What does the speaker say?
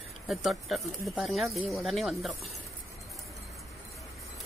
அது தொட்ட இது பாருங்கள், அப்படியே உடனே வந்துடும்.